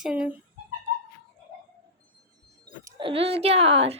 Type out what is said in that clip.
Senin. Rüzgar.